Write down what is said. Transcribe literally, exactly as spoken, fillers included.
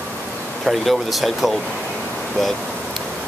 Try to get over this head cold, but.